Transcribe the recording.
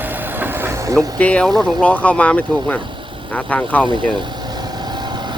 หนุ่มเจเอารถหกล้อเข้ามาไม่ถูกนะหาทางเข้าไม่เจอ